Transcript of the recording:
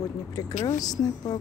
Сегодня прекрасная погода.